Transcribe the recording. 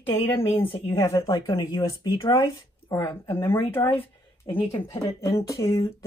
Data means that you have it like on a USB drive or a memory drive, and you can put it into